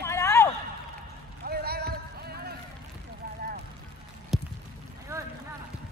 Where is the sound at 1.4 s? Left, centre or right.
Right.